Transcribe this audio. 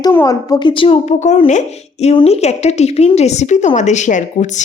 একদম অল্প কিছু উপকরণে ইউনিক একটা টিফিন রেসিপি তোমাদের শেয়ার করছি।